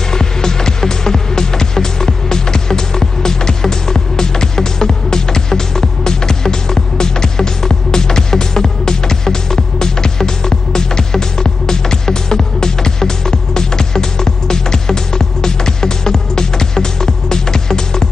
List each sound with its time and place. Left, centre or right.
0.1 s music: left